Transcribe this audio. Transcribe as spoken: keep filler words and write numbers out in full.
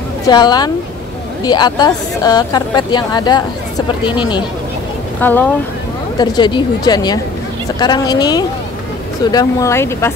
Jalan di atas uh, karpet yang ada seperti ini nih. Kalau terjadi hujan ya. Sekarang ini sudah mulai dipasang.